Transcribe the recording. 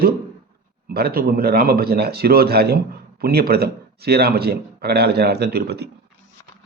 భరతభూమిలో రామభజన శిరోధార్యం పుణ్యప్రదం. శ్రీరామజయం. Pagadala Janardhan, Tirupati.